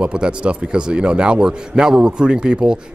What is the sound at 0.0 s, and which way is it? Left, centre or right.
A man's voice, centre.